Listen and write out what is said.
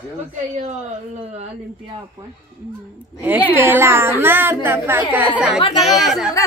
Porque yo lo limpiaba, pues. Es que la Marta pa' casaquera.